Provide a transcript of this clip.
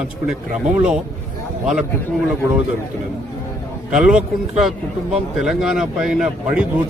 పంచుకునే క్రమంలో వాళ్ళ కుటుంబంలో గొడవ జరుగుతున్నది. కల్వకుంట్ల కుటుంబం తెలంగాణ పైన పడి.